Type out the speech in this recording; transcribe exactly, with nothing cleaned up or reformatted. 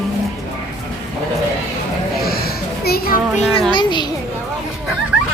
ใน Shopee ยังไม่เห็นแล้วว่า